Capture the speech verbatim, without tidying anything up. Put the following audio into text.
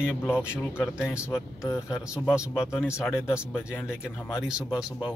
ये ब्लॉग शुरू करते हैं। इस वक्त खैर सुबह सुबह तो नहीं, साढ़े दस बजे हैं, लेकिन हमारी सुबह सुबह।